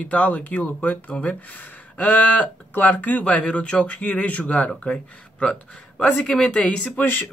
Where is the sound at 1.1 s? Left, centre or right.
Left.